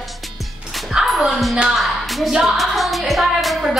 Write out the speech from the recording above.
I will not. Y'all, I'm telling you, if I ever forgot.